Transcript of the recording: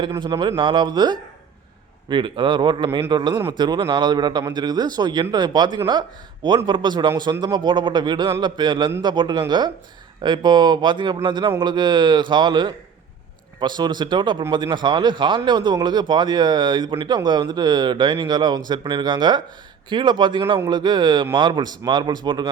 ஏற்கனவே சொன்ன மாதிரி நாலாவது வீடு, அதாவது ரோட்டில் மெயின் ரோட்லேருந்து நம்ம தெருவில் நாலாவது வீடாட்டம் அமைஞ்சிருக்குது. ஸோ என்ன பார்த்தீங்கன்னா ஓன் பர்பஸ் வீடு, அவங்க சொந்தமாக போடப்பட்ட வீடு, நல்லா லெந்தாக போட்டிருக்காங்க. இப்போது பார்த்தீங்க அப்படின்னாச்சுன்னா உங்களுக்கு ஹாலு ஃபஸ்ட் ஒரு சிட் அவுட், அப்புறம் பார்த்தீங்கன்னா ஹால்லே வந்து உங்களுக்கு பாதியை இது பண்ணிவிட்டு அவங்க வந்துட்டு டைனிங் ஹாலாக அவங்க செட் பண்ணியிருக்காங்க. கீழே பார்த்தீங்கன்னா உங்களுக்கு மார்பிள்ஸ் போட்டிருக்காங்க.